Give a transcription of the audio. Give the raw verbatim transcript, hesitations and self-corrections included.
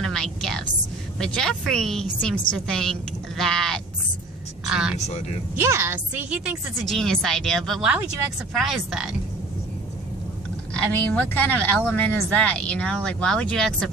Of my gifts. But Jeffrey seems to think that... It's a genius uh, idea. Yeah, see, he thinks it's a genius idea, but why would you act surprised then? I mean, what kind of element is that, you know? Like, why would you act surprised?